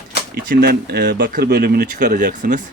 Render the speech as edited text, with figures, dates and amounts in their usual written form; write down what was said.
İçinden bakır bölümünü çıkaracaksınız.